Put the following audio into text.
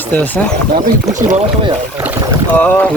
আছে। আপনি কি খুশি বাবা সবাই?